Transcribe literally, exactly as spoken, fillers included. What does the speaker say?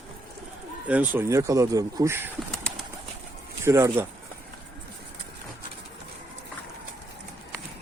En son yakaladığım kuş firarda.